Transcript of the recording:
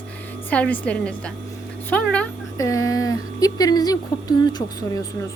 Servislerinizden. Sonra iplerinizin koptuğunu çok soruyorsunuz.